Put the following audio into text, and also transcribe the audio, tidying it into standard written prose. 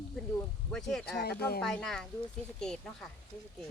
เพิ่นอยู่บัวเชษฐ์กระท่อมปลายนาอยู่ศรีสะเกษเนาะค่ะศรีสะเกษ